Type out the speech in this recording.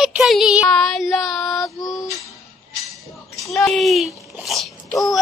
I love you. नहीं।